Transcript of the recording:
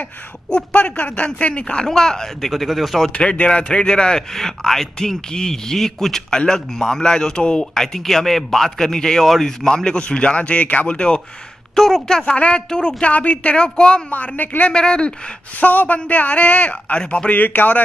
ऊपर गर्दन से निकालूंगा। देखो देखो दोस्तों, थ्रेट दे रहा है, थ्रेट दे रहा है। I think कि ये कुछ अलग मामला है दोस्तों। I think कि हमें बात करनी चाहिए और इस मामले को सुलझाना चाहिए। क्या बोलते हो? तू रुक जा साले, तू रुक जा, अभी तेरे को मारने के लिए मेरे 100 बंदे आ रहे हैं। अरे बाप रे, ये क्या हो रहा है?